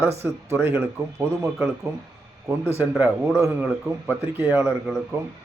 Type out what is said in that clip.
அரசு துறைகளுக்கும் பொதுமக்களுக்கும் கொண்டு சென்ற ஊடகங்களுக்கும் பத்திரிகையாளர்களுக்கும்.